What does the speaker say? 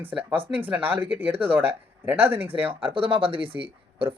first இன்னிங்ஸில் 4 wicket எடுத்ததோட ரெண்டாவது இன்னிங்ஸ்லையும் அற்புதமாக பந்து வீசி ஒரு